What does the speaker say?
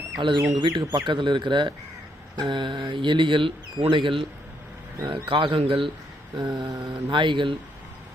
அல்லது உங்கள் வீட்டுக்கு பக்கத்தில் இருக்கிற எலிகள், பூனைகள், காகங்கள், நாய்கள்.